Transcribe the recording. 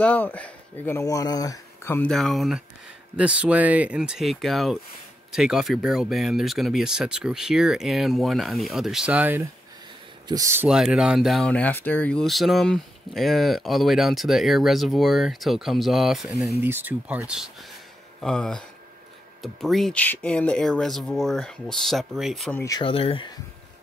Out, you're going to want to come down this way and take off your barrel band. There's going to be a set screw here and one on the other side. Just slide it on down after you loosen them, all the way down to the air reservoir till it comes off, and then these two parts, the breech and the air reservoir, will separate from each other.